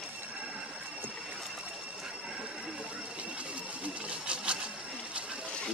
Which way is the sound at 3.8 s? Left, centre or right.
Right.